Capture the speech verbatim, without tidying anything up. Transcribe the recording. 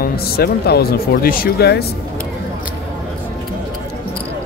Seven thousand for this shoe, guys.